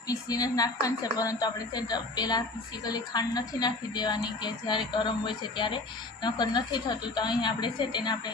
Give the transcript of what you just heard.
પીસીને જ નાખવાની છે, પરંતુ આપણે છે પહેલાં પીસી ગયેલી ખાંડ નથી નાખી દેવાની કે જ્યારે ગરમ હોય છે ત્યારે, નકર નથી થતું. તો અહીં આપણે છે તેને આપણે.